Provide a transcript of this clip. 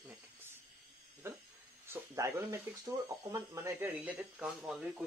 Metrics, বুজিলে? চ' diagonal মেট্ৰিক্সটোৰ অকণমান মানে এতিয়া ৰিলেটেড, কাৰণ মই অলৰেডি।